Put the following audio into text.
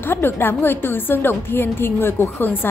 Thoát được đám người Từ Dương Động Thiên thì người của Khương gia.